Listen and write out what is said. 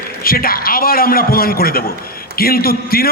সেটা আবার আমরা প্রমাণ করে দেব। কিন্তু।